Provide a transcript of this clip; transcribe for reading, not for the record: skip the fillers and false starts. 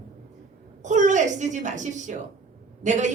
홀로 애쓰지 마십시오. 내가.